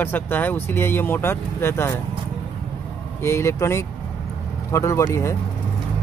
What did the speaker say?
कर सकता है, उसीलिए ये मोटर रहता है। ये electronic throttle body है।